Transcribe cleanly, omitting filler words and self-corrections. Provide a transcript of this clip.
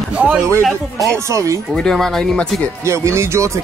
Oh, sorry. What we doing right now? You need my ticket? Yeah, we need your ticket.